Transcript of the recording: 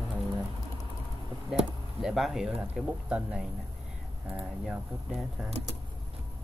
Hình này update để báo hiệu là cái button này nè, do cái update ha.